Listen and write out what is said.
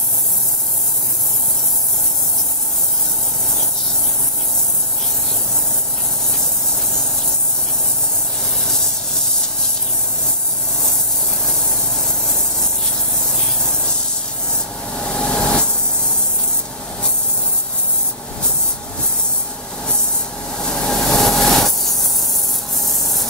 (no speech)